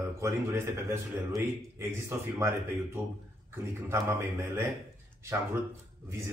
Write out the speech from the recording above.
Colindul este pe versurile lui. Există o filmare pe YouTube când îi cântam mamei mele și am vrut.